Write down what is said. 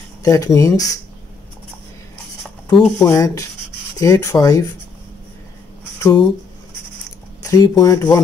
That means 2.85 to 3.1.